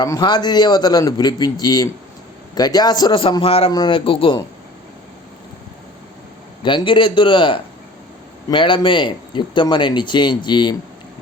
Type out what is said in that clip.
బ్రహ్మాది దేవతలను పిలిపించి గజాసుర సంహారమునకు గంగిరెద్దుల మేళమే యుక్తమని నిశ్చయించి.